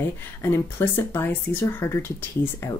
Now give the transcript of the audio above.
And implicit bias, these are harder to tease out.